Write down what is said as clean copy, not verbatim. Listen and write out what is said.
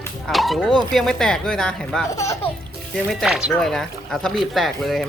อ้าวโอ้เฟี้ยงไม่แตกด้วยนะ เห็นป่ะ เฟี้ยงไม่แตกด้วยนะอ่ะถ้าบีบแตกเลย